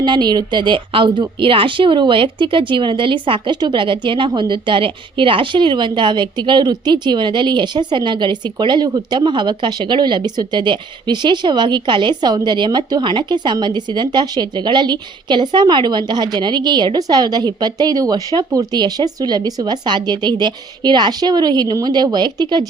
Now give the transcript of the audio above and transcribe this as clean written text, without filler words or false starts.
ನೀಡುತ್ತದೆ. ಹೌದು, ಈ ರಾಶಿಯವರು ವೈಯಕ್ತಿಕ ಜೀವನದಲ್ಲಿ ಸಾಕಷ್ಟು ಪ್ರಗತಿಯನ್ನು ಹೊಂದುತ್ತಾರೆ. ಈ ರಾಶಿಯಲ್ಲಿರುವಂತಹ ವ್ಯಕ್ತಿಗಳು ವೃತ್ತಿ ಜೀವನದಲ್ಲಿ ಯಶಸ್ಸನ್ನು ಗಳಿಸಿಕೊಳ್ಳಲು ಉತ್ತಮ ಅವಕಾಶಗಳು ಲಭಿಸುತ್ತದೆ. ವಿಶೇಷವಾಗಿ ಕಲೆ, ಸೌಂದರ್ಯ ಮತ್ತು ಹಣಕ್ಕೆ ಸಂಬಂಧಿಸಿದಂತಹ ಕ್ಷೇತ್ರಗಳಲ್ಲಿ ಕೆಲಸ ಮಾಡುವಂತಹ ಜನರಿಗೆ 2025 ವರ್ಷ ಪೂರ್ತಿ ಯಶಸ್ಸು ಲಭಿಸುವ ಸಾಧ್ಯತೆ ಇದೆ. ಈ ರಾಶಿಯವರು ಇನ್ನು ಮುಂದೆ ವೈಯಕ್ತಿಕ.